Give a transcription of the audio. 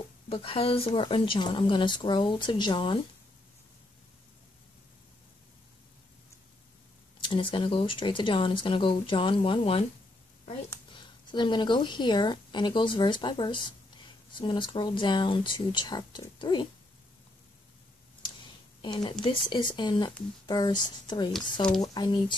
Because we're in John, I'm going to scroll to John. And it's going to go straight to John. It's going to go John 1:1, right? So then I'm going to go here, and it goes verse by verse. So I'm going to scroll down to chapter 3. And this is in verse 3. So I need